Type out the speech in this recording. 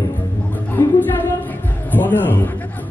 Ikwuchago? For now.